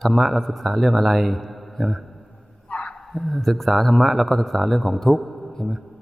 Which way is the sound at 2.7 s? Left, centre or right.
Left.